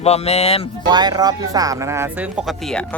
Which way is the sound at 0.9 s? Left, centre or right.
Centre.